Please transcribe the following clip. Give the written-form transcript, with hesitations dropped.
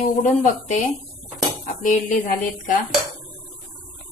उघडून बघते आपली इडली झालीत का.